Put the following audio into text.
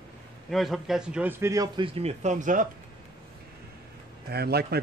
Anyways, hope you guys enjoy this video. Please give me a thumbs up and like my